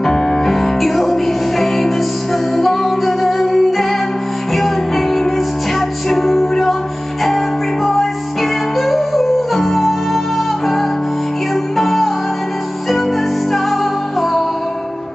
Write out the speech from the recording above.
You'll be famous for longer than them. Your name is tattooed on every boy's skin. Ooh, Laura, you're more than a superstar.